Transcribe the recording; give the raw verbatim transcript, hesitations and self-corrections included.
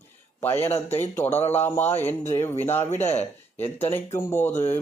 பயணத்தை தொடரலாமா என்று வினாவிட எத்தனிக்கும் போது.